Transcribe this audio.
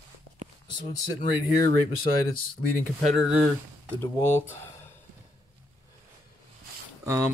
So it's sitting right here, right beside its leading competitor, the DeWalt.